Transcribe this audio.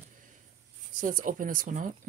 So let's open this one up.